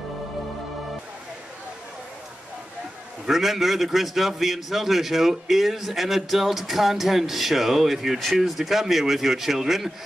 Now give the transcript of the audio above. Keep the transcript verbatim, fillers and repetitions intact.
Remember, the Christoph the Insulter Show is an adult content show. If you choose to come here with your children,